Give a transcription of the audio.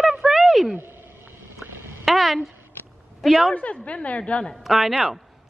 Frame. And Fiona has been there, done it. I know.